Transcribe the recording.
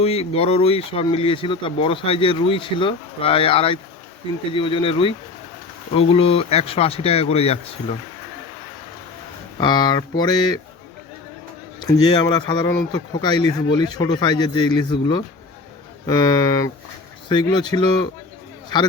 রুই, বড় রুই সব মিলিয়েছিল। তা বড় সাইজের রুই ছিল প্রায় 2.5-3 কেজি ওজনের রুই, ওগুলো 180 টাকা করে যাচ্ছিল। আর পরে যে আমরা সাধারণত খোকা ইলিশ বলি, ছোটো সাইজের যে ইলিশগুলো, সেইগুলো ছিল সাড়ে